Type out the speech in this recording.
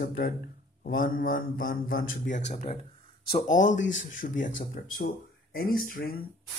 Accepted, 1111 should be accepted. So all these should be accepted. So any string